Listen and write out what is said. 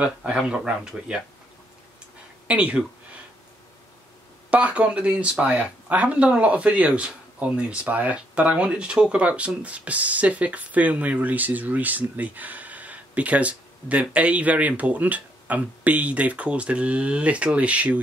I haven't got round to it yet. Anywho, back onto the Inspire. I haven't done a lot of videos on the Inspire, but I wanted to talk about some specific firmware releases recently because they're A, very important, and B, they've caused a little issue.